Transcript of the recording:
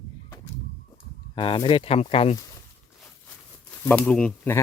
ไม่ได้ทำการ บำรุงนะฮะ